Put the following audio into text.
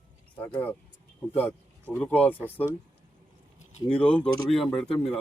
కొంత వదులుకోవాల్సి వస్తుంది. ఇన్ని రోజులు దొడ్డు బియ్యం పెడితే మీరు.